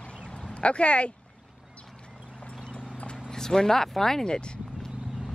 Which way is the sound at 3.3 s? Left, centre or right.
Centre.